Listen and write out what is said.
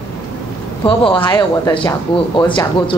婆婆还有我的小姑，我小姑住。